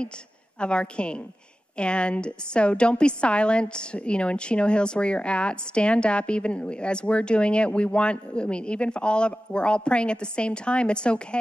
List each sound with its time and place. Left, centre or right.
0.6 s a woman's voice: left